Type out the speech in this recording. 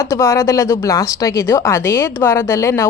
ದ್ವಾರದಲ್ಲಿ ಅದು ಬ್ಲಾಸ್ಟ್ ಆಗಿದೆಯೋ ಅದೇ ದ್ವಾರದಲ್ಲೇ ನಾವು.